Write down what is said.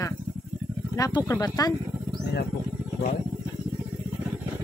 Lapok rabatan. Ay, lapok. Right?